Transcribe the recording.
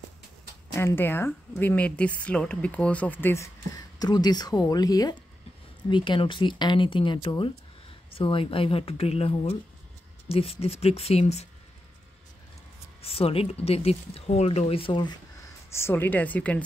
And there we made this slot because of this. Through this hole here we cannot see anything at all, so I had to drill a hole. This brick seems solid. This whole door is all solid, as you can